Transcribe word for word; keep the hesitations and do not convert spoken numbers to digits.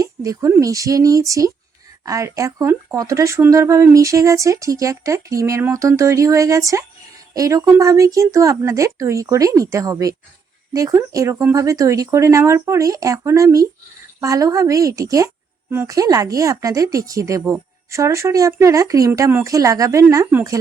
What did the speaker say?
দেখুন, মিশিয়ে নিয়েছি। আর এখন কতটা সুন্দরভাবে মিশে গেছে, ঠিক একটা ক্রিমের মতন তৈরি হয়ে গেছে। এইরকমভাবেই কিন্তু আপনাদের তৈরি করে নিতে হবে। দেখুন, এরকমভাবে তৈরি করে নেওয়ার পরে এখন আমি ভালোভাবে এটিকে মুখে লাগিয়ে আপনাদের দেখিয়ে দেব। সরাসরি আপনারা ক্রিমটা মুখে লাগাবেন না, মুখে।